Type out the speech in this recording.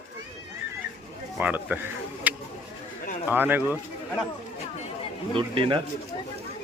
ಮಾಡುತ್ತೆ. ಆನೆಗೂ ದುಡ್ಡಿನ.